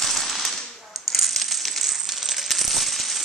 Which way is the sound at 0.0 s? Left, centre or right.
Centre.